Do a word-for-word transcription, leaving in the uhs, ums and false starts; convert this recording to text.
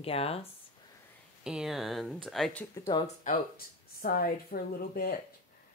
Gas, and I took the dogs outside for a little bit.